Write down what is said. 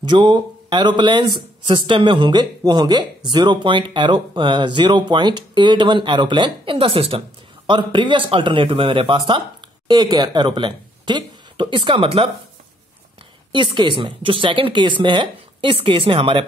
जो aeroplanes system में होंगे वो होंगे 0.81 aeroplane in the system, और प्रीवियस अल्टरनेटिव में मेरे पास था एक एरोप्लेन। ठीक, तो इसका मतलब इस केस में जो सेकंड केस में है, इस केस में हमारे